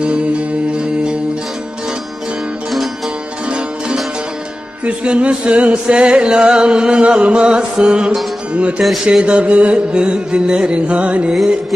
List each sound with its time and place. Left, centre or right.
0.0 s music: right
4.8 s music: right
10.9 s music: right